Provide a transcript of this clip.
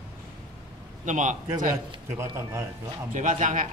那么嘴巴张开来，嘴巴张开。